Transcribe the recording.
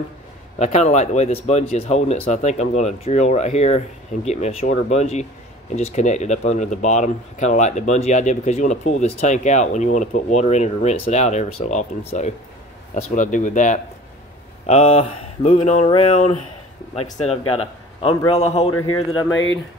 I kind of like the way this bungee is holding it, so I think I'm going to drill right here and get me a shorter bungee and just connect it up under the bottom. I kind of like the bungee idea because you want to pull this tank out when you want to put water in it or rinse it out ever so often. So that's what I do with that. Moving on around, like I said, I've got an umbrella holder here that I made.